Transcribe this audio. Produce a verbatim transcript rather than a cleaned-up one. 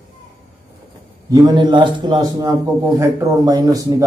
ये मैंने last class में आपको कोफैक्टर और माइनर्स निकाल।